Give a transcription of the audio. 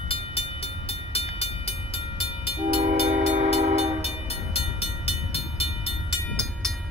(no speech)